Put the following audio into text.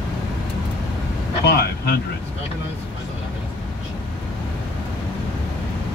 500. Stabilize 500.